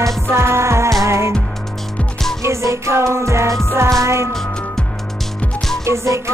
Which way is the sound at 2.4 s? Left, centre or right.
Right.